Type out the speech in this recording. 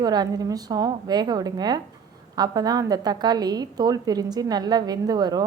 ஒரு 5 நிமிஷம் வேக விடுங்க. அப்போ தான் அந்த தக்காளி தோல் பிரிஞ்சு நல்லா வெந்து வரும்.